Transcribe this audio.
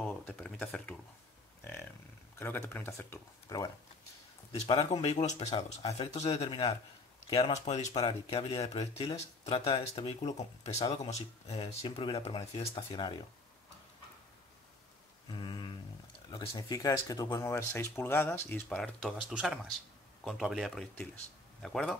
Te permite hacer turbo. Creo que te permite hacer turbo, pero bueno. Disparar con vehículos pesados. A efectos de determinar qué armas puede disparar y qué habilidad de proyectiles, trata este vehículo pesado como si siempre hubiera permanecido estacionario. Lo que significa es que tú puedes mover 6 pulgadas y disparar todas tus armas con tu habilidad de proyectiles. ¿De acuerdo?